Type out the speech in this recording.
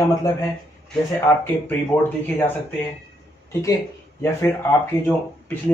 मतलब है? जैसे आपके प्री बोर्ड देखे जा सकते हैं, ठीक है, या फिर आपके जो पिछले।